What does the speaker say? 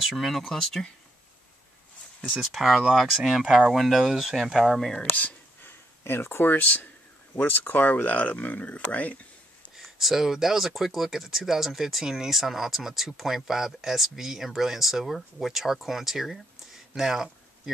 Instrumental cluster. This is power locks and power windows and power mirrors. And of course, what is a car without a moonroof, right? So that was a quick look at the 2015 Nissan Altima 2.5 SV in brilliant silver with charcoal interior. Now, your